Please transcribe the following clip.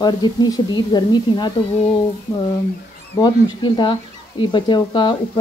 और जितनी शदीद गर्मी थी ना, तो वो बहुत मुश्किल था ये बच्चों का ऊपर।